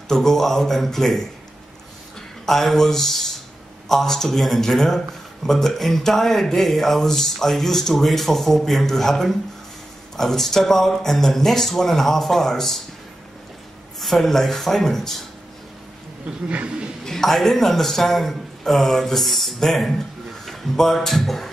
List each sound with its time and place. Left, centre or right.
0.1 s speech: centre
2.4 s speech: centre
13.9 s speech: centre
16.4 s speech: right
17.0 s a man's voice: centre